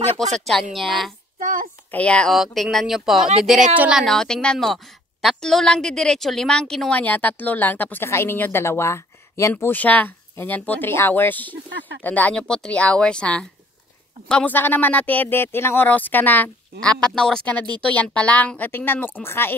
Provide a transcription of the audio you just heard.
Niya po sa tiyan niya. Kaya, oh, tingnan niyo po. Didiretso lang, oh. Tingnan mo. Tatlo lang didiretso. Lima ang kinuha niya. Tatlo lang. Tapos kakainin niyo dalawa. Yan po siya. Yan po, 3 hours. Tandaan niyo po, 3 hours, ha. Kamusta ka naman, Ate Edith? Ilang oras ka na? 4 na oras ka na dito. Yan pa lang. Eh, tingnan mo, kumakain.